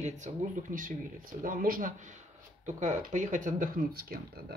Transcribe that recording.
Воздух не шевелится, да, можно только поехать отдохнуть с кем-то, да.